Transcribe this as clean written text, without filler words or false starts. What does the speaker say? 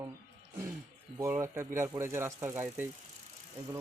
বড় একটা পিলার পড়েছে রাস্তার গায়েতেই। এগুলো।